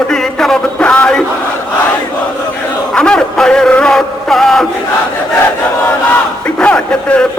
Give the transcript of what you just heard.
জবাব চাই। আমার ভাইয়ের রক্ত বৃথা যেতে।